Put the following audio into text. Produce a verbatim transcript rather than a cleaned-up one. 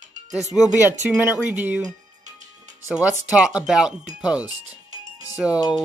This will be a two minute review, so let's talk about the post. So.